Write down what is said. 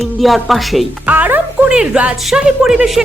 ইন্ডিয়ার পাশেই। আরাম করে রাজশাহী পরিবেশে।